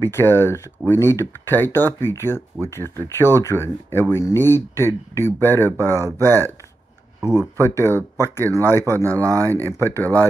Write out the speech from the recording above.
Because we need to protect our future, which is the children, and we need to do better by our vets who have put their fucking life on the line and put their life.